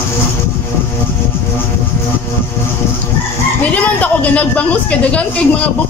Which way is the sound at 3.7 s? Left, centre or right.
Centre.